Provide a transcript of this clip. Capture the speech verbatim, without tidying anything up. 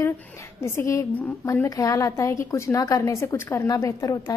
जैसे कि मन में ख्याल आता है कि कुछ ना करने से कुछ करना बेहतर होता है।